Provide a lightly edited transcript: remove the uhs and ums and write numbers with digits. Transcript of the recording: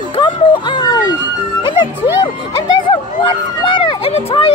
Gumball eyes in the team, and there's a blood splatter in the.